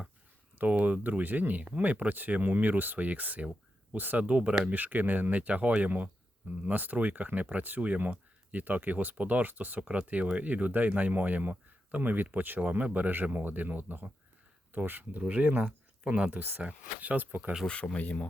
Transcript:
То, друзі, ні, ми працюємо у міру своїх сил. Усе добре, мішки не тягаємо, на стройках не працюємо, і так і господарство сократили, і людей наймаємо. То ми відпочиваємо, ми бережемо один одного. Тож, дружина, понад усе. Зараз покажу, що ми їмо.